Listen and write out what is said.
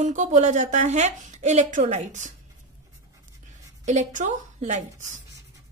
उनको बोला जाता है इलेक्ट्रोलाइट्स। इलेक्ट्रोलाइट्स।